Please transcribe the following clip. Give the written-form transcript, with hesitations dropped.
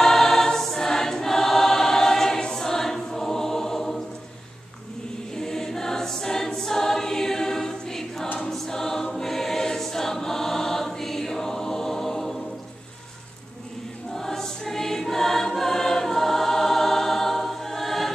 And nights unfold, the innocence of youth becomes the wisdom of the old. We must remember love.